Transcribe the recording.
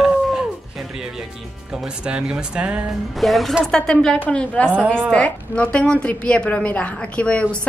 Henry Evie aquí. ¿Cómo están? ¿Cómo están? Ya me empezaste a temblar con el brazo, ¿viste? No tengo un tripié, pero mira, aquí voy a usar.